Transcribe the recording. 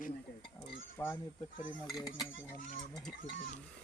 अहो, पाणी तर खरी मजा आहे ना, तुम्हाला नाही माहिती पण.